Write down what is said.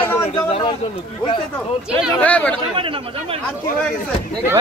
আর কি হয়ে গেছে?